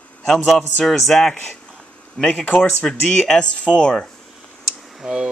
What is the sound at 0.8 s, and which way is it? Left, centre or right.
Speech, centre.